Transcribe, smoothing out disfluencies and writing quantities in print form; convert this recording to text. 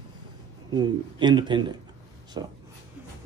Independent. So.